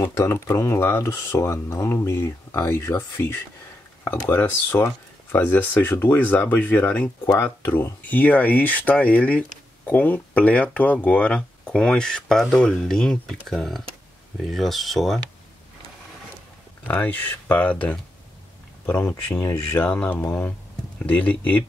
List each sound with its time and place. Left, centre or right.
0.1 s speech: left; by 15.1 s centre
16.8 s speech: left